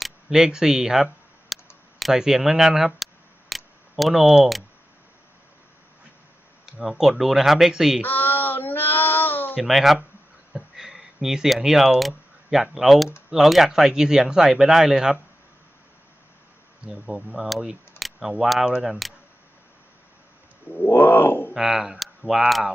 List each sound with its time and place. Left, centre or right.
0.0 s speech: centre
1.5 s a sound: centre
2.0 s speech: centre
3.5 s tick: centre
6.7 s speech: centre
8.0 s child singing: left
9.6 s speech: centre
10.5 s a sound: centre
12.7 s speech: centre
16.8 s speech: centre
20.7 s a sound: left
21.5 s speech: centre